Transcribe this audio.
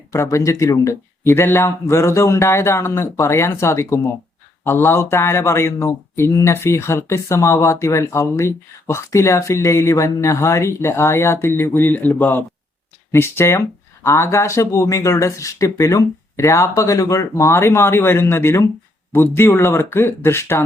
പ്രപഞ്ചത്തിലുണ്ട്. ഇതെല്ലാം വെറുതെ ഉണ്ടായതാണെന്ന് പറയാൻ സാധിക്കുമോ? അള്ളാഹു തആല പറയുന്നു, ഇന്ന ഫീ ഖൽഖിസ് സമാവാതി വൽ അർളി വഖ്തിലാഫിൽ ലൈലി വന്നഹാരി ലആയാതിൻ ലിഉലിൽ അൽബാബ്. നിശ്ചയം ആകാശഭൂമികളുടെ സൃഷ്ടിപ്പിലും രാപ്പകലുകൾ മാറി മാറി വരുന്നതിലും ബുദ്ധിയുള്ളവർക്ക് ദൃഷ്ടാന്തമുണ്ട്.